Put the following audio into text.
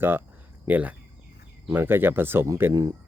ก็เนี่ยแหละ มันก็จะผสมเป็น